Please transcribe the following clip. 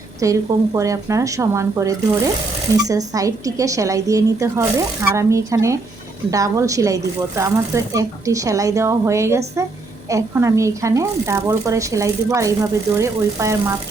তো এরকম করে আপনারা সমান করে ধরে নিচের সাইডটিকে সেলাই দিয়ে নিতে হবে। আর আমি এখানে ডাবল সেলাই দিব। তো আমার তো একটি সেলাই দেওয়া হয়ে গেছে, এখন আমি এখানে ডাবল করে সেলাই দিব। আর এইভাবে ধরে ওই পায়ের মাপ।